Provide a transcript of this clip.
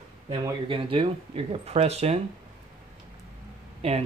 Then what you're going to do, you're going to press in and